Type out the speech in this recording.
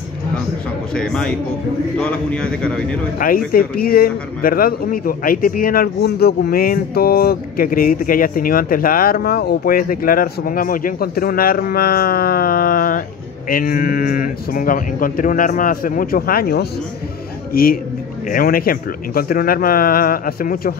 San José de Maipo, todas las unidades de carabineros. Ahí te piden, ¿verdad o mito? Ahí te piden algún documento que acredite que hayas tenido antes la arma, o puedes declarar, supongamos, yo encontré un arma encontré un arma hace muchos años, y es un ejemplo, encontré un arma hace muchos